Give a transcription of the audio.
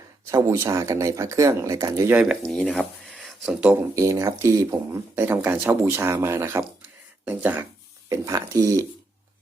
เช่าบูชากันในพระเครื่องรายการย่อยๆ แบบนี้นะครับ ส่วนตัวผมเองนะครับที่ผมได้ทำการเช่าบูชามานะครับ เนื่องจากเป็นพระที่